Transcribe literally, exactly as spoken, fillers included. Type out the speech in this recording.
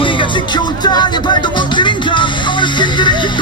우리가 지켜온 땅에 발도 못 들인다. 어르신들의.